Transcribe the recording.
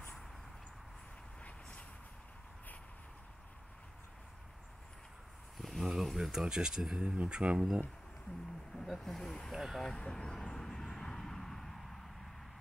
Got another little bit of digestive here. I'm trying with that. I don't think it's bad item.